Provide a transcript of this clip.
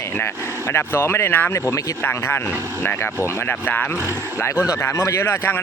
นะอันดับ 2 ไม่ได้น้ำเนี่ยผมไม่คิดตังค์ท่านนะครับผมอันดับ 3 หลายคนสอบถามเมื่อมาเยอะแล้วช่าง